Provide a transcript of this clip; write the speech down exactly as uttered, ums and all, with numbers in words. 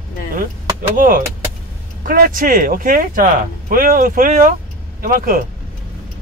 네. 응? 요거 클러치, 오케이? 자, 보여요? 보여요? 요만큼.